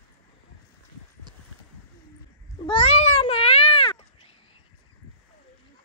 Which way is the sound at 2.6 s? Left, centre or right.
Left.